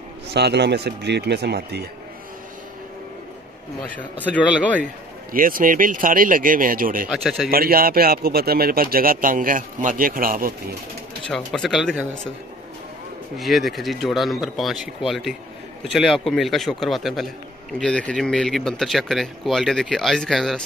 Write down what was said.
साधना में से ब्रीड में से मादी है। माशा अच्छा जोड़ा लगा हुआ है ये? ये स्नेर भी सारे ही लगे हुए हैं जोड़े। अच्छा, पर यहाँ पे आपको पता है मेरे पास जगह तंग है, मादियाँ खराब होती हैं। अच्छा, ऊपर से कलर दिखाना सर। ये देखें जी जोड़ा नंबर 5 की क्वालिटी। तो चलिए आपको मेल का शौक करवाते हैं पहले। ये देखिए जी मेल की बनतर चेक करें, क्वालिटी देखिए, आइज दिखाएं ज़रा।